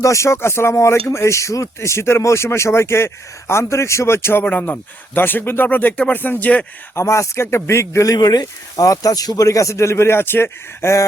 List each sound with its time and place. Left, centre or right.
0.0 s speech: left; by 6.7 s centre
6.9 s speech: left
8.1 s speech: left